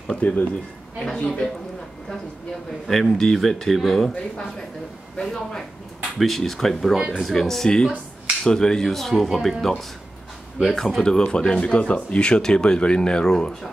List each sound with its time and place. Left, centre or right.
0.2 s speech: left
0.9 s speech: centre
2.9 s speech: centre
5.1 s speech: centre
11.0 s speech: centre